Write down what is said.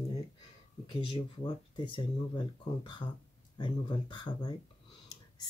Et que je vois peut-être un nouvel contrat, un nouvel travail.